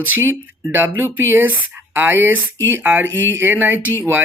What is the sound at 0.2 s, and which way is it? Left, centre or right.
Speech, right.